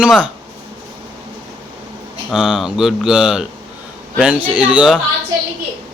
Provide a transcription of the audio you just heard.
Good girl. Friends, ఇదిగో. చెల్లికి.